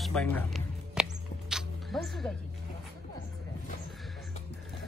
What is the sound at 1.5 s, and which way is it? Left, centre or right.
Music, centre.